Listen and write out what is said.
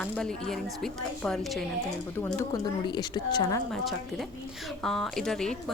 Chandbali earrings with pearl chain ಅಂತ ಹೇಳ್ಬೋದು. ಒಂದಕ್ಕೊಂದು ನೋಡಿ ಎಷ್ಟು ಚೆನ್ನಾಗಿ ಮ್ಯಾಚ್ ಆಗ್ತಿದೆ. ಇದರ ರೇಟ್.